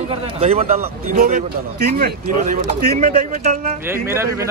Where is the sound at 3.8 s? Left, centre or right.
Centre.